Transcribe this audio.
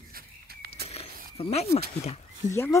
Van mij mag je dat. Ja,